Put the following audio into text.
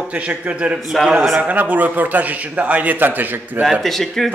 Teşekkür ederim. İlgine, Sağ olasın. Alakana, bu röportaj için de ayrıyeten teşekkür ederim. Ben teşekkür ederim.